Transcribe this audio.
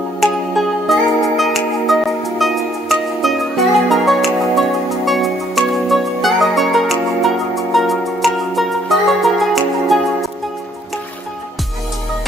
(no speech)